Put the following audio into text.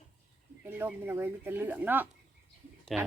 เป็นลมพี่น้องเอ้ยมีแต่เรื่องเนาะ จ้า